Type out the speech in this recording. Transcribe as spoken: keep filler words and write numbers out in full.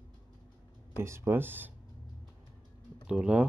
Espace dollar.